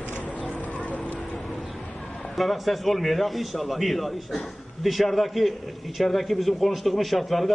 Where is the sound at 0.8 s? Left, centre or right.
Left.